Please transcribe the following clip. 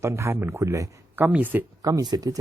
ต้นธาตุเหมือนคุณเลย ก็มีสิทธิ์ที่จะ